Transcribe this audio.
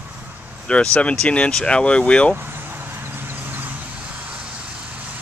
They're a 17-inch alloy wheel.